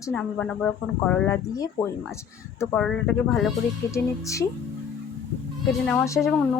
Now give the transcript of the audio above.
আমি বানাবো এখন করলা দিয়ে কই মাছ। তো করলাটাকে ভালো করে কেটে নিচ্ছি। কেটে নেওয়া শেষ এবং।